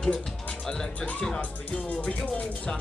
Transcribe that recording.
Electric chaos for you.